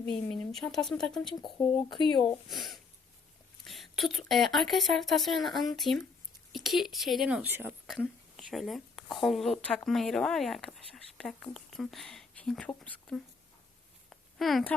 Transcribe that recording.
Bebeğim benim. Şu an tasma taktığım için korkuyor. Arkadaşlar tasmayı anlatayım. İki şeyden oluşuyor bakın. Şöyle kollu takma yeri var ya arkadaşlar. Bir dakika, buldum. Şeyini çok mu sıktım? Tamam.